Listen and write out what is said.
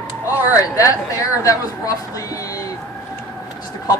Alright, that was roughly just a couple.